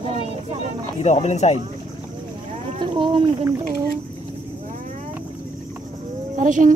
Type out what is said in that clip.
Dito, kabilang side. Ito oh, maganda oh. Para siyang